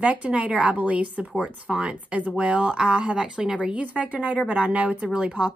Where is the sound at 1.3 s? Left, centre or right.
Right.